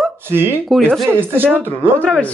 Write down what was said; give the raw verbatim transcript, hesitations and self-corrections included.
Sí. Curioso. Este, este es otro, ¿no? Otra versión.